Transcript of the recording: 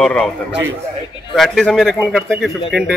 रहा होता है। जी। तो एटलीस्ट हम ये रिकमेंड करते हैं कि 15 डेज।